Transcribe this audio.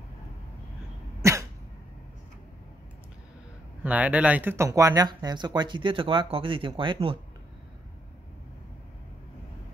Đấy, đây là hình thức tổng quan nhá. Em sẽ quay chi tiết cho các bác, có cái gì thì em quay hết luôn.